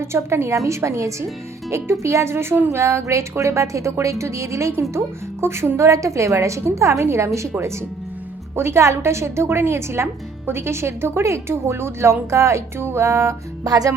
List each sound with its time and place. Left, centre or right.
0.0 s a woman's voice: right
1.7 s a woman's voice: right
2.6 s speech: right
4.8 s a woman's voice: right
5.7 s a woman's voice: right
8.5 s a woman's voice: right
12.8 s a woman's voice: right